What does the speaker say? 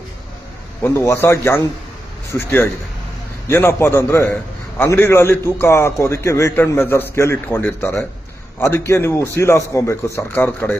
ಒಂದು ಹೊಸ ಗ್ಯಾಂಗ್ ಸೃಷ್ಟಿಯಾಗಿದೆ. ಏನಪ್ಪ ಅದಂದರೆ, ಅಂಗಡಿಗಳಲ್ಲಿ ತೂಕ ಹಾಕೋದಕ್ಕೆ weight and measure scale ಇಟ್ಕೊಂಡಿರ್ತಾರೆ. ಅದಕ್ಕೆ ನೀವು ಸೀಲ್ ಹಾಸ್ಕೊಬೇಕು ಸರ್ಕಾರದ ಕಡೆ.